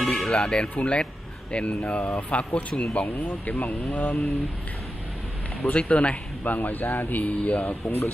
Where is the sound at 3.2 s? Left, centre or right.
Left.